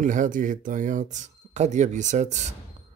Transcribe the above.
كل هذه الضايات قد يبست.